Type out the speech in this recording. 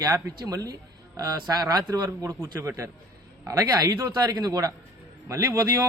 Gap ఇచ్చి మళ్ళీ రాత్రి వరకు కూడా కూర్చోబెట్టారు. అలాగే 5వ తారీఖుని కూడా మళ్ళీ ఉదయం.